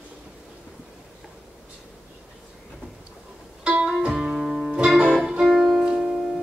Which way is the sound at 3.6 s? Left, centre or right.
Centre.